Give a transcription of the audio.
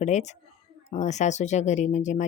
इकडेच सासूच्या घरी म्हणजे.